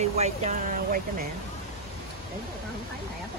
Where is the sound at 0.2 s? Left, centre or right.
Right.